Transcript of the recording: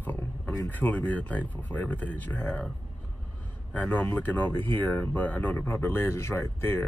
I mean, truly being thankful for everything that you have. I know I'm looking over here, but I know the probably ledge is right there.